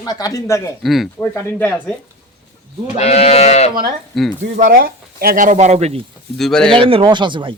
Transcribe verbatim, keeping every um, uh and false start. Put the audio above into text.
না কাটিন থাকে, হুম। ওই কাটিনটাই আছে। দুধ আমি দিব বর্তমানে হুম। দুইবারে এগারো বারো কেজি। দুইবারে এটা কিন্তু রস আছে ভাই।